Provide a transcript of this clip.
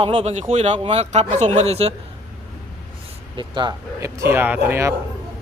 ของรถมันจะคุยแล้วผมมาขับมาส่งมันซื้อ เด็กกา FTR ตัวนี้ครับ